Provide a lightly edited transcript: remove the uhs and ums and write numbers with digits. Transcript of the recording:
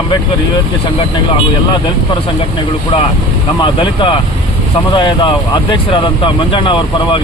ಅಂಬೇಡ್ಕರ್ ಯುವವೇದಿಕೆ ಸಂಘಟನೆಗಳು ಹಾಗೂ ಎಲ್ಲ ದಲಿತ ಪರ ಸಂಘಟನೆಗಳು ಕೂಡ ನಮ್ಮ ದಲಿತ ಸಮುದಾಯದ ಅಧ್ಯಕ್ಷರಾದಂಥ ಮಂಜಣ್ಣ ಅವರ ಪರವಾಗಿ.